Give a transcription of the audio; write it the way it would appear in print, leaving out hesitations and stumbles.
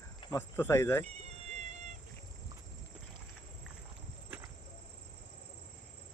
मस्त साईज आहे.